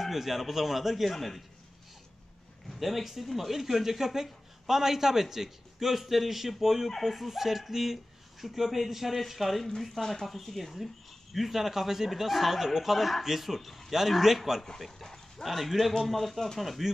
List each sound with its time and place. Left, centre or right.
0.0 s speech: centre
2.7 s speech: centre
14.8 s dog: centre
15.4 s speech: centre